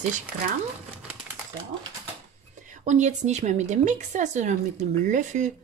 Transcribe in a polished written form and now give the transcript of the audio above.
Gramm. So. Und jetzt nicht mehr mit dem Mixer, sondern mit einem Löffel.